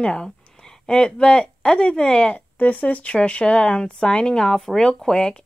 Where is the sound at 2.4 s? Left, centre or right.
Left; by 5.4 s centre.